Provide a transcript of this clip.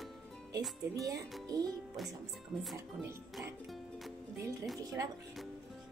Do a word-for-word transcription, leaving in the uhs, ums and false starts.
este día y pues vamos a comenzar con el tag del refrigerador.